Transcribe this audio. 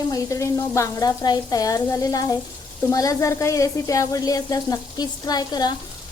मैत्रिणींनो, बांगडा फ्राय तयार झालेला आहे. तुम्हाला जर काही रेसिपी आवडली असल्यास नक्कीच ट्राय करा.